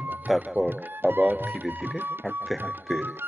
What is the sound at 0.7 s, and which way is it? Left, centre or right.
Speech, right.